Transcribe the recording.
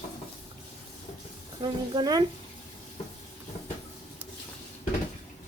그럼 이거는.